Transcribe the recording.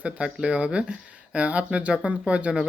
থাকলে হবে। আপনার যখন প্রয়োজন হবে।